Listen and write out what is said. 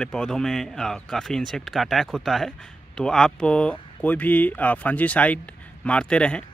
पौधों में काफ़ी इंसेक्ट का अटैक होता है, तो आप कोई भी फंजीसाइड मारते रहें।